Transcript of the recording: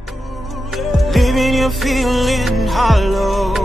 Leaving you feeling hollow.